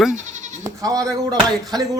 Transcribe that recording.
যদি খাওয়া দেখো ওটা ভাই, খালি।